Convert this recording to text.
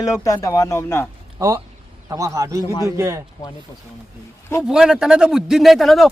લોક તાન તમારા નામના. હવે તમારે હાડું કીધું કે હું ફોન, તને તો બુદ્ધિ જ નહીં, તને તો.